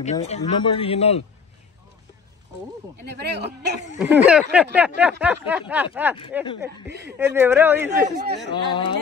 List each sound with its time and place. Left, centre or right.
0.0 s speech: left
3.2 s speech: right
4.3 s speech: centre
7.9 s speech: right
8.5 s speech: centre